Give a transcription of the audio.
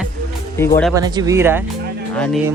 ही गोड्या पाण्याची विहीर आहे आणि.